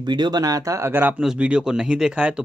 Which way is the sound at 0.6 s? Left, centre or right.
Right.